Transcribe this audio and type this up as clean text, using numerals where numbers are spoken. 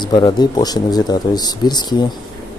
С бороды пошлина взята, то есть сибирские.